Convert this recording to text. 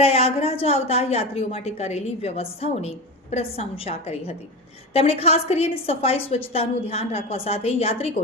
પ્રયાગરાજ આવતા યાત્રીઓ માટે કરેલી વ્યવસ્થાઓની પ્રશંસા કરી હતી. તેમણે ખાસ કરીને સફાઈ, સ્વચ્છતાનું ધ્યાન રાખવા સાથે યાત્રિકો.